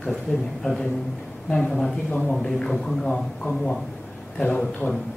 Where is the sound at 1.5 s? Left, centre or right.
Centre.